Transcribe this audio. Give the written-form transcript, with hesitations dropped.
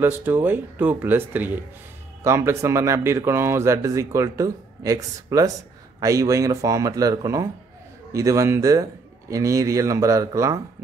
Plus 2i, 2 plus 3i. Complex நம்பர்னா எப்படி இருக்கணும்? Z is equal to x plus ஐஒய்ங்கிற ஃபார்மெட்டில் இருக்கணும். இது வந்து எனி ரியல் நம்பராக இருக்கலாம்.